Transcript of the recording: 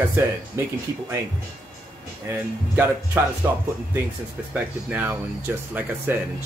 I said, making people angry. And you got to try to start putting things in perspective now, and just like I said, and